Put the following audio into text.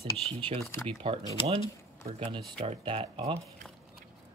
Since she chose to be partner one, we're going to start that off.